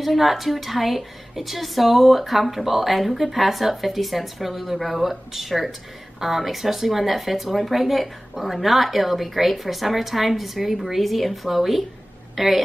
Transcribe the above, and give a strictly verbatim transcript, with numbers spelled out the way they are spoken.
Are not too tight. It's just so comfortable, and who could pass up fifty cents for a LuLaRoe shirt? Um, especially one that fits while I'm pregnant. While I'm not, it'll be great for summertime, just very breezy and flowy. All right.